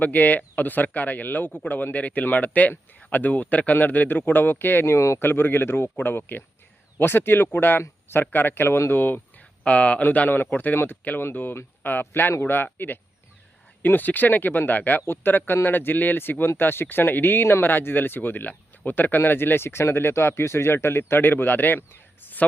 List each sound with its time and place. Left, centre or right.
0.0 s speech: left
4.9 s speech: left
5.2 s speech: left
9.6 s speech: left
10.0 s speech: left
11.2 s speech: left
21.8 s a sound: left